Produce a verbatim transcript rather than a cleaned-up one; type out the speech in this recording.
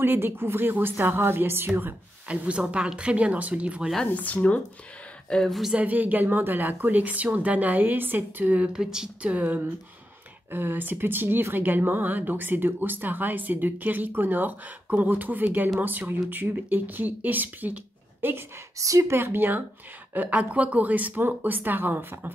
Voulez découvrir Ostara, bien sûr, elle vous en parle très bien dans ce livre-là, mais sinon, euh, vous avez également dans la collection Danae cette euh, petite, euh, euh, ces petits livres également, hein, donc c'est de Ostara et c'est de Kerry Connor qu'on retrouve également sur YouTube et qui explique super bien euh, à quoi correspond Ostara enfin.